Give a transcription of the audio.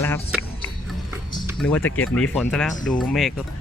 แล้วครับ นึกว่าจะเก็บหนีฝนซะแล้ว ดูเมฆก็